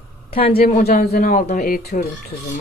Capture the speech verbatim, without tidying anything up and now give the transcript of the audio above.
Tenceremi ocağın üzerine aldım, eritiyorum tuzumu.